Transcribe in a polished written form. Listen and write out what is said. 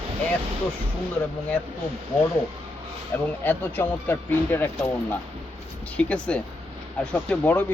এত সুন্দর এবং এত বড় এবং এত চমৎকার প্রিন্টের একটা ওড়না, ঠিক আছে? আর সবচেয়ে বড়।